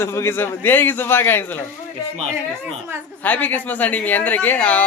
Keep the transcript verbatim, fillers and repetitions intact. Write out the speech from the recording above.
దేనికి శుభాకాంక్షలు? Happy Christmas అండి మీ అందరికి.